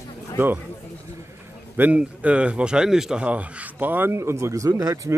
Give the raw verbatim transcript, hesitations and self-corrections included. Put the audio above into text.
So. Wenn äh, wahrscheinlich der Herr Spahn, unser Gesundheitsminister,